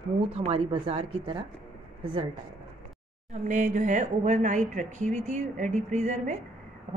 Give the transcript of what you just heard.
Smooth हमारी बाज़ार की तरह रिज़ल्ट आएगा। हमने जो है ओवरनाइट रखी हुई थी डीप फ्रीज़र में। अब।